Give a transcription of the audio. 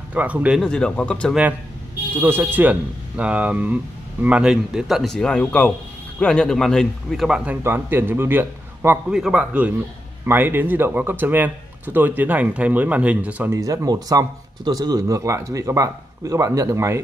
Các bạn không đến được didongcaocap.vn, chúng tôi sẽ chuyển màn hình đến tận địa chỉ khách hàng yêu cầu. Quý vị nhận được màn hình, quý vị các bạn thanh toán tiền cho bưu điện, hoặc quý vị các bạn gửi máy đến didongcaocap.vn, chúng tôi tiến hành thay mới màn hình cho Sony Z1 xong, chúng tôi sẽ gửi ngược lại cho quý vị các bạn. Quý vị các bạn nhận được máy.